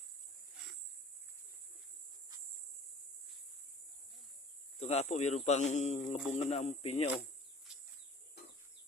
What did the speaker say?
Ito nga po, meron pang bunga na ang pinya oh.